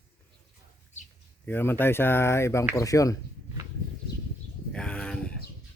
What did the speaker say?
Dito naman tayo sa ibang porsyon. Yan.